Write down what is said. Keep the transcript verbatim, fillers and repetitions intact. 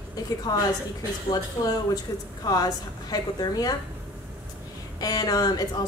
It could cause decreased blood flow, which could cause hypothermia. And um, it's also